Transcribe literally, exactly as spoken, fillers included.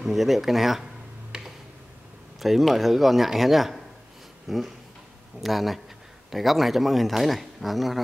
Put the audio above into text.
Mình giới thiệu cái này ha. Phím mọi thứ còn nhạy hết nha. Ừ. Là này, để góc này cho mọi người thấy này. Đó, nó.